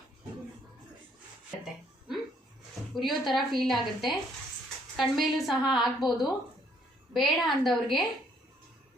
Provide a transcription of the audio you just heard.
ಉರಿಯೋ ಥರ ಫೀಲ್ ಆಗುತ್ತೆ. ಕಣ್ಮೇಲೂ ಸಹ ಆಗ್ಬೋದು. ಬೇಡ ಅಂದವ್ರಿಗೆ.